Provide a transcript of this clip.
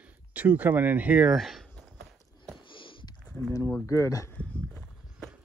Two coming in here, and then we're good.